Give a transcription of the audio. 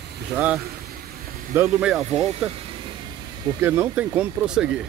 Já dando meia volta, porque não tem como prosseguir.